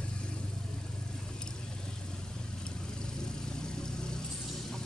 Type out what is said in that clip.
(no speech)